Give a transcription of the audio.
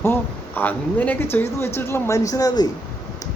അപ്പോൾ അങ്ങനെയൊക്കെ ചെയ്തു വെച്ചിട്ടുള്ള മനുഷ്യനത്.